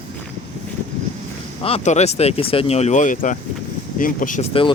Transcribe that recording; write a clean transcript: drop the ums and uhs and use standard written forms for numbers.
А туристи, які сьогодні у Львові, то їм пощастило.